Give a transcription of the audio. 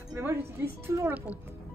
Mais moi j'utilise toujours le pont.